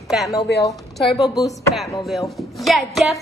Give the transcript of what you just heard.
Batmobile. Turbo Boost Batmobile. Yeah, definitely.